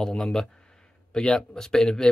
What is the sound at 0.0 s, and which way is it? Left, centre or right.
Speech, centre.